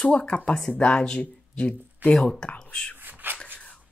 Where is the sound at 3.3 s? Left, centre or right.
Left.